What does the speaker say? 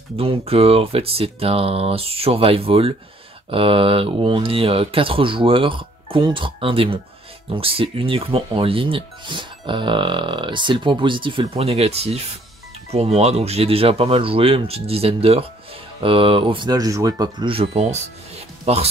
Donc en fait c'est un survival où on est 4 joueurs contre un démon. Donc c'est uniquement en ligne. C'est le point positif et le point négatif pour moi. Donc j'y ai déjà pas mal joué, une petite dizaine d'heures. Au final, j'y jouerai pas plus, je pense. Parce